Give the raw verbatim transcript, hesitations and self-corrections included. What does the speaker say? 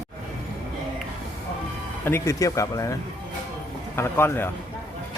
อันนี้คือเทียบกับอะไรนะ พารากอนเลยเหรอ?